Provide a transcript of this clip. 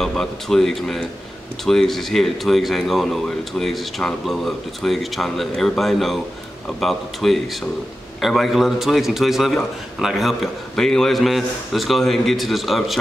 About the Twigs, man. The Twigs is here. The Twigs ain't going nowhere. The Twigs is trying to blow up. The Twigs is trying to let everybody know about the Twigs. So everybody can love the Twigs and Twigs love y'all, and I can help y'all. But anyways, man, let's go ahead and get to this.